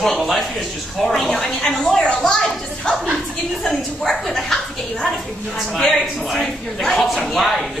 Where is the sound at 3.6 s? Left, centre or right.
Centre.